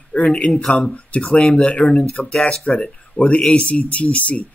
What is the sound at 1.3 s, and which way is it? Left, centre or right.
Speech, left.